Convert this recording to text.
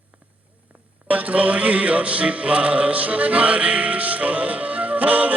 Твої очі плачуть, Марічко.